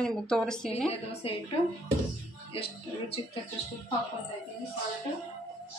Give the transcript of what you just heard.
ನಿಮಗೆ ತೋರಿಸ್ತೀನಿ. ದೋಸೆ ಹಿಟ್ಟು ಎಷ್ಟು ರುಚಿಗೆ ತಕ್ಕಷ್ಟು ಉಪ್ಪು ಹಾಕ್ಕೊತಾ ಇದ್ದೀನಿ, ಸಾಲ್ಟು.